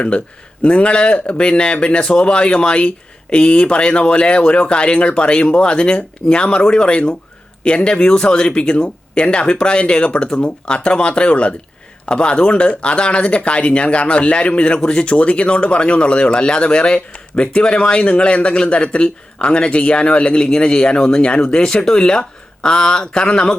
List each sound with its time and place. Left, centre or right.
0.6 s speech: left